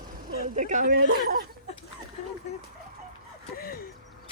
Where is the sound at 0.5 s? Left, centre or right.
Right.